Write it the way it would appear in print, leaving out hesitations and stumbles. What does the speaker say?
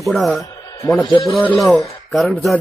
కూడా మొన్న ఫిబ్రవరిలో కరెంటు ఛార్జ్.